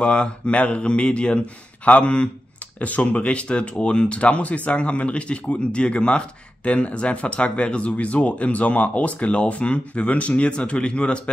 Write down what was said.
Mehrere Medien haben es schon berichtet und da muss ich sagen, haben wir einen richtig guten Deal gemacht, denn sein Vertrag wäre sowieso im Sommer ausgelaufen. Wir wünschen Nils natürlich nur das Beste.